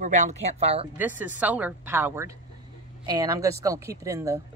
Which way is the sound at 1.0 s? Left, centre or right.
Centre.